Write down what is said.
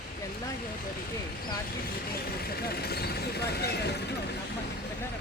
ಎಲ್ಲ ಯೋಧರಿಗೆ ಕಾರ್ಗಿಲ್ ವಿಜಯ ದಿವಸದ ಶುಭಾಶಯಗಳನ್ನು ನಮ್ಮ ನಿಮ್ಮೆಲ್ಲರ.